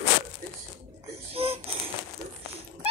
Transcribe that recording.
They see.